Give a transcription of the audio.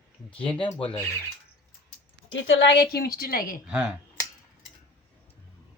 জেনে বলা যাবে। তিতো লাগে কি মিষ্টি লাগে? হ্যাঁ।